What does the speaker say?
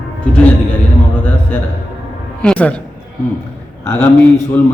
ચૂંટણી અધિકારી અને મામલતદાર શહેરા. સર. આગામી 16.